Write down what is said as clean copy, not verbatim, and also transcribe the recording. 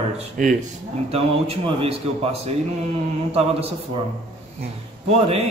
Isso. Então a última vez que eu passei não estava dessa forma. Porém,